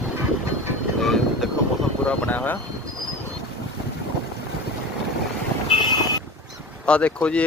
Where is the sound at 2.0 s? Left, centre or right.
Left.